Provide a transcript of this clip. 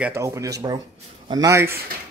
Got to open this, bro. A knife.